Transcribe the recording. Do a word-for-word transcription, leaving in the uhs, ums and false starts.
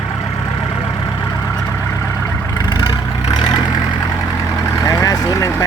L ห้าศูนย์หนึ่งแป